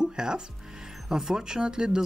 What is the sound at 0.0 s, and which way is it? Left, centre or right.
Music, centre.